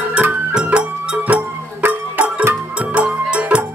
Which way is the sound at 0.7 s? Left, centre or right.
Right.